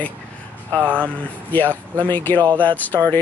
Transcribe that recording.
Yeah, let me get all that started.